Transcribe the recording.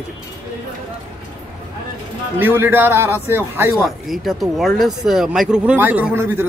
New leader আর আছে high watt. এইটা তো ওয়্যারলেস মাইক্রোফোনের ভিতরে।